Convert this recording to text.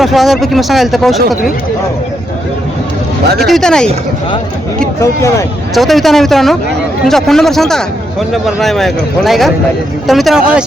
16,000 रुपये किंमत सांगायला, तर पाहू शकता तुम्ही. किती वितान आहे? चौथ्या नाही. चौथा वितान आहे. मित्रांनो, तुमचा फोन नंबर सांगता का? फोन नंबर नाही माझ्याकडे. नाही का? तर मित्रांनो, कोणाला